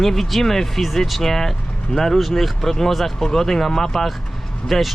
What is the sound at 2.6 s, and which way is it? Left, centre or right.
Speech, centre.